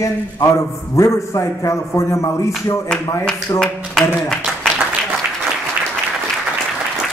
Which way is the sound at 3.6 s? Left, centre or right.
Centre.